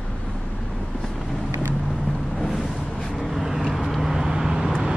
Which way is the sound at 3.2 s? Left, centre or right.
Centre.